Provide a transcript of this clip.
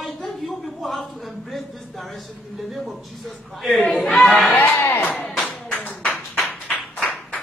I think you people have to embrace this direction in the name of Jesus Christ. Amen.